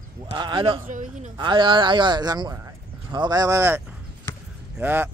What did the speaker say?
I don't. Joey, he knows. I got it. Okay. Yeah.